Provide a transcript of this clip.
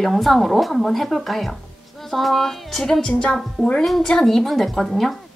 영상으로 한번 해볼까 해요. 그래서 지금 진짜 올린 지 한 2분 됐거든요.